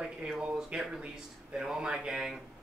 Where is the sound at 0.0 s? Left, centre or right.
Centre.